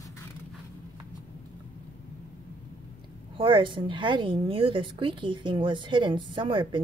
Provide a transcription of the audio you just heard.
Horace and Hetty knew the squeaky thing was hidden somewhere.